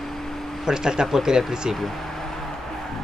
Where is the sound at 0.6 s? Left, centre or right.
Right.